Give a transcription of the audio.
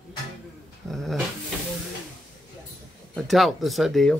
I doubt there's any